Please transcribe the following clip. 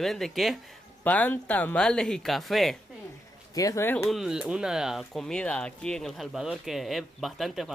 Vende que es pan, tamales y café. Sí. Que eso es una comida aquí en El Salvador que es bastante famosa.